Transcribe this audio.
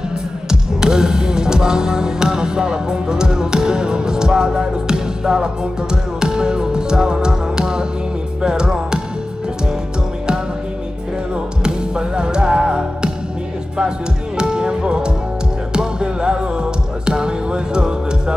Elegí mi palma, mi mano hasta la punta de los dedos, la espalda y los pies hasta la punta de los pelos, mi sábana, mi almohada y mi perro, mi espíritu, mi alma y mi credo, mis palabras, mi espacio y mi tiempo. Se han congelado hasta mis huesos.